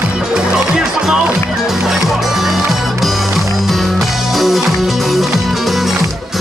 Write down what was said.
Dat giest er no.